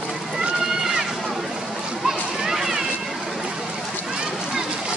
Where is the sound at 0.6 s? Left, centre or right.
Centre.